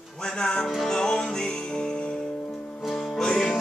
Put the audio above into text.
When I'm lonely, well, you